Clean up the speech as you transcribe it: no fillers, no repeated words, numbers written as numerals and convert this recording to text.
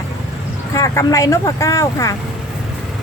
ค่ะกำไรนพเก้าค่ะ